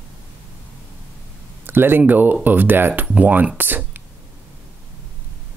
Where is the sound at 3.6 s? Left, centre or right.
Right.